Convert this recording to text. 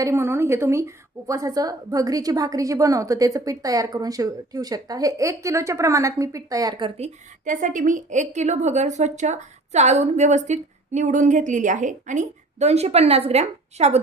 म्हणून हे तुम्ही उपवासाचं भगरीची भाकरी जी बनवतो त्याचं पीठ तयार करून ठेवू शकता. हे 1 किलोच्या प्रमाणात मी पीठ तयार करते. त्यासाठी मी 1 किलो भगर स्वच्छ चाळून व्यवस्थित निवडून घेतलेली आहे आणि 250 ग्रॅम.